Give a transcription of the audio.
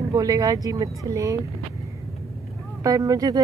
बोलेगा जी मुझसे लें, पर मुझे तो।